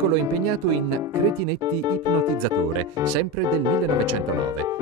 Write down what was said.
Eccolo impegnato in Cretinetti ipnotizzatore, sempre del 1909.